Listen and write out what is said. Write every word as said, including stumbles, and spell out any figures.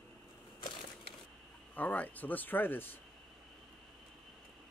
All right, so let's try this.